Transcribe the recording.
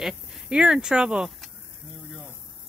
You're in trouble. There we go.